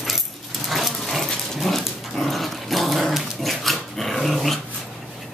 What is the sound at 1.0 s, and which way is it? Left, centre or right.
Dog, centre.